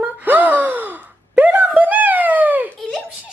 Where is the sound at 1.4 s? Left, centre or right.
Centre.